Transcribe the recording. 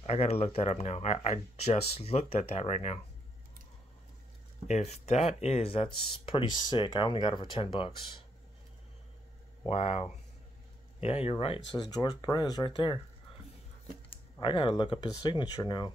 I got to look that up now. I just looked at that right now. If that is, that's pretty sick. I only got it for 10 bucks. Wow. Yeah, you're right. It says George Perez right there. I got to look up his signature now.